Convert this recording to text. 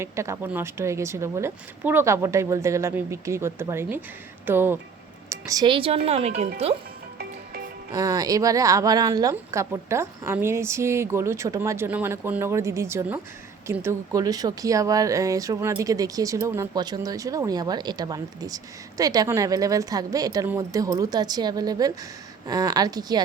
অনেকটা কাপড় নষ্ট হয়ে গেছিলো বলে পুরো কাপড়টাই বলতে গেলে আমি বিক্রি করতে পারিনি। তো সেই জন্য আমি কিন্তু এবারে আবার আনলাম কাপড়টা। আমি এনেছি গোলু ছোটো মার জন্য, মানে কোন্নগর দিদির জন্য। কিন্তু গোলুর সখী আবার শ্রবণাদিকে দেখিয়েছিল, ওনার পছন্দ হয়েছিল, উনি আবার এটা বানাতে দিয়েছে। তো এটা এখন অ্যাভেলেবেল থাকবে। এটার মধ্যে হলুদ আছে অ্যাভেলেবেল, আর কি কি।